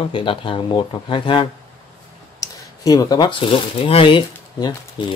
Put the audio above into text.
Thể đặt hàng một hoặc hai thang. Khi mà các bác sử dụng thấy hay ấy, nhé, thì.